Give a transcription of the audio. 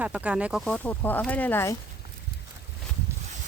าดประการใดก็ขอโทษขออภัยหลายๆ